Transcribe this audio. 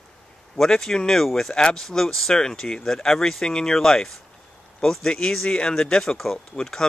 What if you knew with absolute certainty that everything in your life, both the easy and the difficult, would come